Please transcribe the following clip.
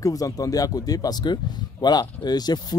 Que vous entendez à côté parce que voilà, j'ai fouillé.